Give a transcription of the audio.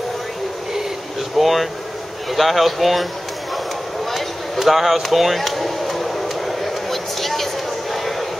It's boring. Was our house boring? What? Was our house boring? When Zeke isn't over.